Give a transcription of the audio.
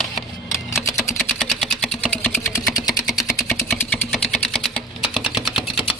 (no speech)